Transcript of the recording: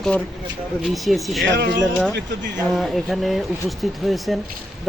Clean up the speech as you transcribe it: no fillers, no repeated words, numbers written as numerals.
BCSC সার ডিলাররা এখানে উপস্থিত হয়েছেন।